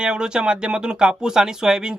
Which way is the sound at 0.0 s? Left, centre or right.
Centre.